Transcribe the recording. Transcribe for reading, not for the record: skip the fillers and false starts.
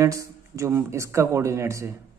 जो इसका कोऑर्डिनेट्स है।